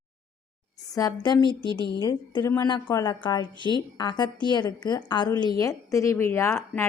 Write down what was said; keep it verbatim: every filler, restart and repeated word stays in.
சப்தமி திதியில் திருமணக்கோலக் காட்சி அகத்தியருக்கு அருளிய திருவிழா.